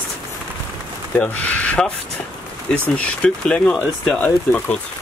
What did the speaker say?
Der Schaft ist ein Stück länger als der alte. Mal kurz.